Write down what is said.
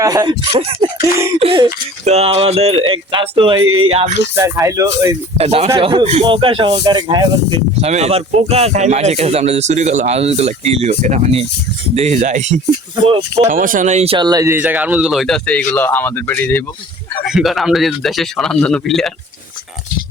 তো আমাদের এক চাচাতো ভাই এই আরবুজটা খাইলো, ওই পোকা সহকারে খাই পারছে। আবার পোকা খাইলো। মাসের কাছে আমরা যে চুরি করলাম আরমুজগুলো কি লিও এটা মানে দেখে যাই, সমস্যা নাই ইনশাল্লাহ। যে এই জায়গায় আরমুজগুলো হইতাছে এগুলো আমাদের পেটে যাইব, কারণ আমরা যেহেতু দেশের স্বনামধন্য প্লেয়ার।